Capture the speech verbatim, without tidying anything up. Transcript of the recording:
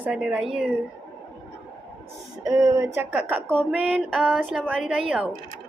Suasana raya. Uh, cakap kat komen uh, selamat hari raya tau.